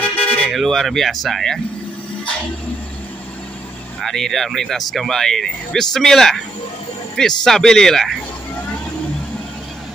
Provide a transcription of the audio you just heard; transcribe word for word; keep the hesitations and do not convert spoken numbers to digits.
Ini luar biasa ya. Hari dan melintas kembali ini. Bismillah. Fisabilillah.